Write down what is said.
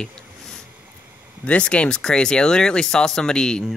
This game's crazy. I literally saw somebody